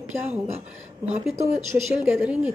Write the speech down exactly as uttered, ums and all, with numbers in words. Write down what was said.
क्या होगा, वहाँ पे तो सोशल गैदरिंग ही।